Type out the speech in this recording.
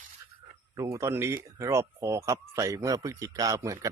ดูต้นนี้รอบคอครับใส่เมื่อพฤศจิกาเหมือนกัน